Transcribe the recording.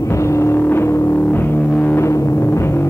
(no speech)